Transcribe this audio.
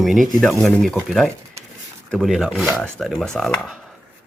Ini tidak mengandungi copyright. Kita bolehlah ulas, tak ada masalah.